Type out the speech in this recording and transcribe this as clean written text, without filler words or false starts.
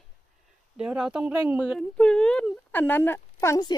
เดี๋ยวเราต้องเร่งมือเพื่อนอันนั้นอะฟังเสียง